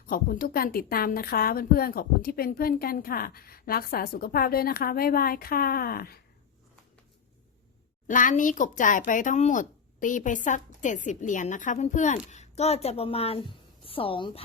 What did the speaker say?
ขอบคุณทุกการติดตามนะคะ เพื่อนๆ ขอบคุณที่เป็นเพื่อนกันค่ะ รักษาสุขภาพด้วยนะคะ บ๊ายบายค่ะ ร้านนี้กบจ่ายไปทั้งหมดตีไปสัก 70 เหรียญนะคะเพื่อนๆ ก็จะประมาณ